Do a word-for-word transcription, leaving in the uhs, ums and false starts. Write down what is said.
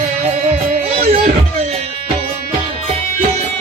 তোমার।